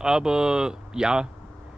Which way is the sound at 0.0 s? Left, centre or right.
Centre.